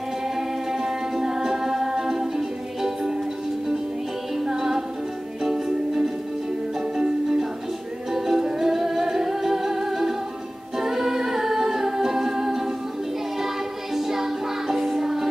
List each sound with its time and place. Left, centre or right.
0.4 s music: centre
4.5 s music: centre
10.8 s a capella: centre
13.9 s music: centre